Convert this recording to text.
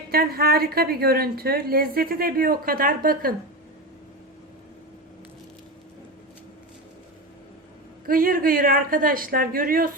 Gerçekten harika bir görüntü. Lezzeti de bir o kadar, bakın. Gıyır gıyır arkadaşlar, görüyorsunuz.